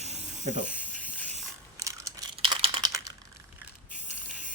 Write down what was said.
കേട്ടോ.